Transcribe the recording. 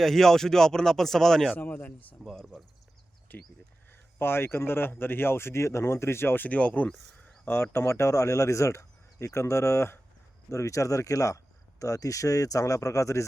ही औषधी वापरून आपण समाधानी आहात? समाधानी, समाधानी. बरं बरं ठीक आहे. पहा, एकंदर जर ही औषधी, धन्वंतरीची औषधी वापरून टमाट्यावर आलेला रिझल्ट एकंदर जर विचार जर केला तर अतिशय चांगल्या प्रकारचा रिझल्ट.